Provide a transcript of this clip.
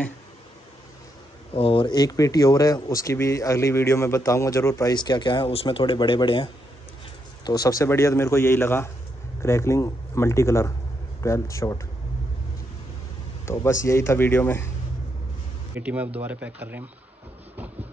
और एक पेटी और है, उसकी भी अगली वीडियो में बताऊंगा ज़रूर प्राइस क्या क्या है। उसमें थोड़े बड़े बड़े हैं। तो सबसे बढ़िया तो मेरे को यही लगा, crackling multi colour 12 shot. तो बस यही था वीडियो में। पेटी में अब दोबारा पैक कर रहे हैं।